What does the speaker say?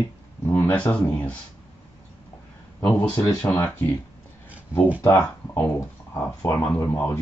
nessas linhas. Então eu vou selecionar aqui, voltar à forma normal de